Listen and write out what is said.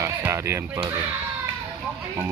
Seharian per.